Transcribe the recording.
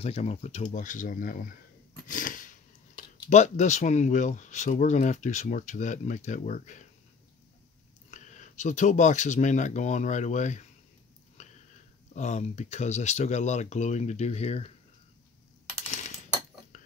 Think I'm going to put toolboxes on that one. But this one will, so we're going to have to do some work to that and make that work. So the toolboxes may not go on right away because I still got a lot of gluing to do here.